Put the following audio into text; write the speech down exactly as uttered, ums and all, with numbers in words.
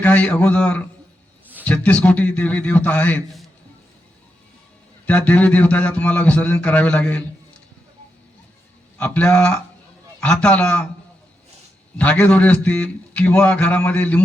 काही अगोदर छत्तीस कोटी देवी देवता आहेत, त्या देवी देवताच्या तुम्हाला विसर्जन करावे लागेल. आपल्या हाताला धागेदोरे असतील किंवा घरामध्ये लिंबू.